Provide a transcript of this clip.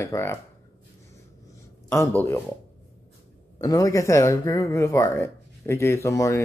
Crap. Unbelievable. And then, like I said, I agree with the apartment. They gave some money.